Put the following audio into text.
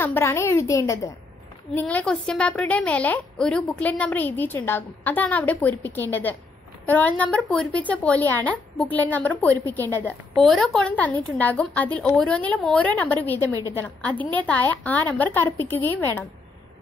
നമ്പറാണ് എഴുതേണ്ടത്. നിങ്ങളെ ക്വസ്റ്റ്യൻ പേപ്പറുടെ മേലെ ഒരു ബുക്ക്ലെറ്റ് നമ്പർ എഴുതിയിട്ടുണ്ടാകും, അതാണ് അവിടെ പൂരിപ്പിക്കേണ്ടത്. റോൾ നമ്പർ പൂരിപ്പിച്ച പോലെയാണ് ബുക്ക്ലെറ്റ് നമ്പറും പൂരിപ്പിക്കേണ്ടത്. ഓരോ കോളം തന്നിട്ടുണ്ടാകും, അതിൽ ഓരോന്നിലും ഓരോ നമ്പർ വീതം എഴുതണം. അതിന്റെ താഴെ ആ നമ്പർ കറുപ്പിക്കുകയും വേണം.